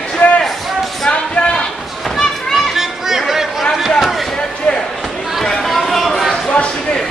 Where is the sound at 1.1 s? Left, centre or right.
Left.